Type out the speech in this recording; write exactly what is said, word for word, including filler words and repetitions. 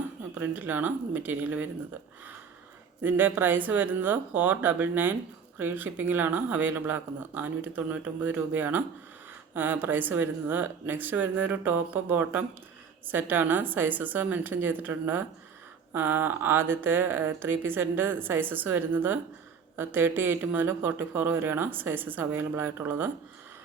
പ്രിൻറ്റിലാണ് material വരുന്നത്. ഇതിന്റെ price വരുന്നത് four double nine, free ഷിപ്പിങ്ങിലാണ് available ആക്കുന്നത്. നാനൂറ്റി തൊണ്ണൂറ്റൊമ്പത് രൂപയാണ് പ്രൈസ് വരുന്നത്. നെക്സ്റ്റ് വരുന്ന ഒരു ടോപ്പ് ബോട്ടം സെറ്റാണ്. സൈസസ് മെൻഷൻ ചെയ്തിട്ടുണ്ട്. ആദ്യത്തെ ത്രീ പീസ് സെറ്റിന്റെ സൈസസ് വരുന്നത് തേർട്ടി എയ്റ്റ് മുതൽ ഫോർട്ടി ഫോർ വരെയാണ് സൈസസ് അവൈലബിൾ ആയിട്ടുള്ളത്.